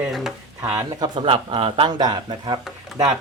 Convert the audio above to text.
เป็นฐานนะครับสำหรับตั้งดาบนะครับ ดาบ